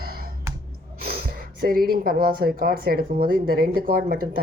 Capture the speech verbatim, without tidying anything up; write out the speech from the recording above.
சரி, ரீடிங் பண்ணலாம் சொல்லி கார்ட்ஸ் எடுக்கும்போது இந்த ரெண்டு கார்டு மட்டும்.